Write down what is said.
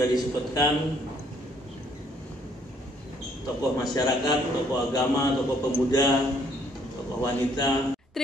Disebutkan tokoh masyarakat, tokoh agama, tokoh pemuda, tokoh wanita.